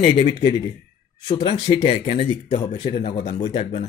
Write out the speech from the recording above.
নেই ডেবিট ক্রেডিটে, সুতরাং সেটা এখানে লিখতে হবে, সেটা নগদান বইতে আসবে না।